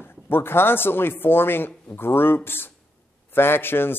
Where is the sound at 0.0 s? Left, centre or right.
Left.